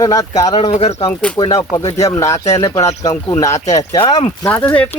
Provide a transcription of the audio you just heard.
ના કારણ વગર કંકુ કોઈના પગથિયામાં નાચે ને, પણ આ કંકુ નાચે ચમ? નાચે છે.